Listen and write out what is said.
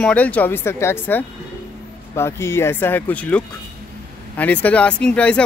Model, 24 तक tax है। बाकी ऐसा है कुछ लुक। एंड इसका जो आस्किंग प्राइस है।